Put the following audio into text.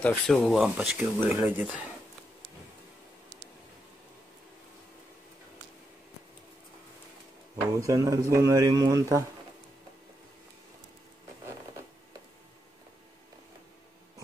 Это все в лампочке выглядит. Вот она, зона ремонта.